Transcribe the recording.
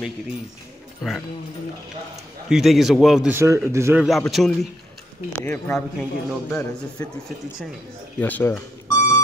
Make it easy. Right. Do you think it's a well-deserved opportunity? Yeah, probably can't get no better. It's a 50-50 chance. Yes, sir.